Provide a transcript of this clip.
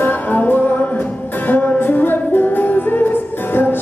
100 roses.